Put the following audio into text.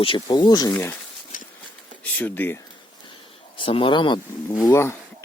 Положення сюди. Сама рама була.